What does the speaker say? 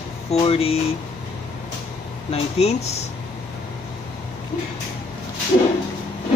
40 19ths.